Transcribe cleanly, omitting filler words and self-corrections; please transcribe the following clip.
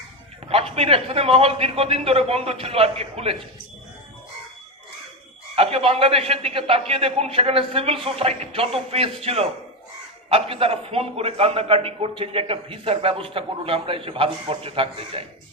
কাশ্মীরের cinema hall দীর্ঘদিন ধরে বন্ধ ছিল, আজকে খুলেছে। আজকে বাংলাদেশের দিকে তাকিয়ে দেখুন, সেখানে সিভিল সোসাইটির যত ফেস ছিল, আজকে তারা ফোন করে কান্নাকাটি করছেন যে একটা ভিসার ব্যবস্থা করুন, আমরা এসে ভারতবর্ষে থাকতে চাই।